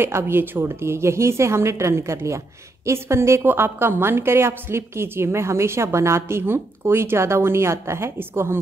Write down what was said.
अब ये छोड़ दिए, यहीं से हमने टर्न कर लिया। इस फंदे को आपका मन करे आप स्लिप कीजिए, मैं हमेशा बनाती हूँ, कोई ज़्यादा वो नहीं आता है। इसको हम